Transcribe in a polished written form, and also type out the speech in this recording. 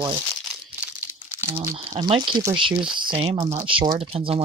Boy. I might keep her shoes the same. I'm not sure. Depends on what.